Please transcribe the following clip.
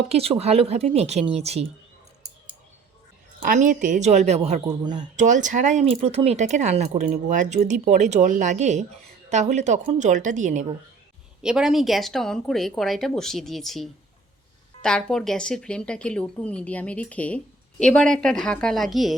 সব কিছু ভালোভাবে মেখে নিয়েছি। আমি এতে জল ব্যবহার করব না। জল ছাড়াই আমি প্রথমে এটাকে রান্না করে নেব, আর যদি পরে জল লাগে তাহলে তখন জলটা দিয়ে নেব। এবার আমি গ্যাসটা অন করে কড়াইটা বসিয়ে দিয়েছি। তারপর গ্যাসের ফ্লেমটাকে লো টু মিডিয়ামে রেখে এবার একটা ঢাকা লাগিয়ে।